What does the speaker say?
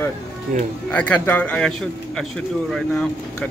Yeah. I cut down. I should do it right now. Cut.